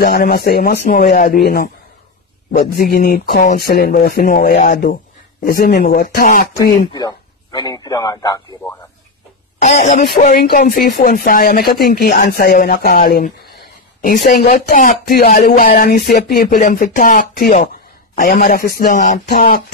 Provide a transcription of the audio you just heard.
Down and him a seh, "Yuh must know what yuh a do, yuh know. But Ziggy need counseling, but yuh fi know what yuh a do." Yuh see mi, mi go talk to him. Sit down. When him sit down and talk to yuh about that? I, before him come fi him phone from yuh, mek yuh think him answer yuh when I call him. Him seh him go talk to yuh all the while and him seh people dem fi talk to yuh. And yuh mother fi sit down and talk.